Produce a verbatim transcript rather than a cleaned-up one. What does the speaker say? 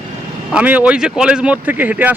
আমি ওই যে কলেজ মোড় থেকে হেঁটে।